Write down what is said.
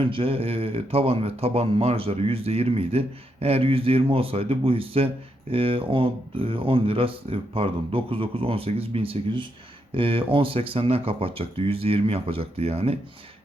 Önce tavan ve taban marjları %20 idi. Eğer %20 olsaydı bu hisse 10 lira, pardon, 9 9 18 1800 10.80'den kapatacaktı. %20 yapacaktı yani.